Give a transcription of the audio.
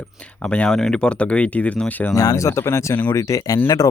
അപ്പോൾ ഞാൻ അവന് വേണ്ടി പുറത്തൊക്കെ വെയിറ്റ് ചെയ്തിരുന്നു. പക്ഷേ ഞാനും സ്വത്തപ്പനും അച്ഛനും കൂടിയിട്ട് എന്നെ ഡ്രോപ്പ്.